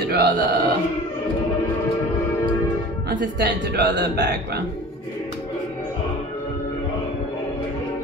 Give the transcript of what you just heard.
Once it's time to draw the background.